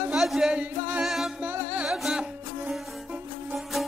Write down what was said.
Ceyran mələmə.